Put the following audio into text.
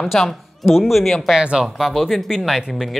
840 mAh. Và với viên pin này thì mình nghĩ